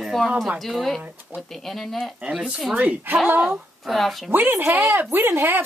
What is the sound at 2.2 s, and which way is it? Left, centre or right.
Speech, centre.